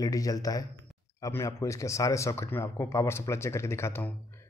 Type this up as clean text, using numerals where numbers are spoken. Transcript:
LED जलता है। अब मैं आपको इसके सारे सॉकेट में आपको power supply check करके दिखाता हूँ।